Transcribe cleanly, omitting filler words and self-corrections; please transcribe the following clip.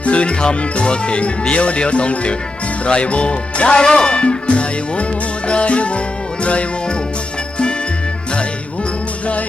คืนทำตัวเก่งเดี๋ยวเดี๋ยวต้องเจอไดรโว ไดโว ไดรโวไดรโวไดรโว ไดโวไดร